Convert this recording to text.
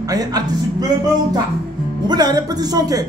An ye artiste belebelew ta, u bɛna répétition kɛ.